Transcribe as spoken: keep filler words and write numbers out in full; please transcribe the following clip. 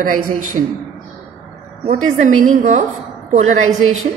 Polarization. What is the meaning of polarization?